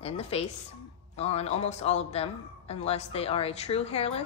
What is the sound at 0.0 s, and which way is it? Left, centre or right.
A woman's voice, centre.